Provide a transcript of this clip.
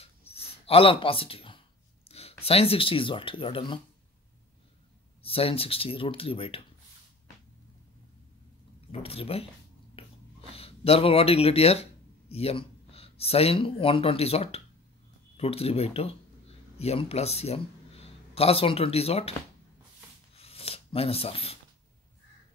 All are positive. Sin 60 is what? You don't know. Sin 60 root 3 by 2. Root 3 by 2. Therefore, what you will get here? M. Sin 120 is what? Root 3 by 2. M plus M. Cos 120 is what? Minus half.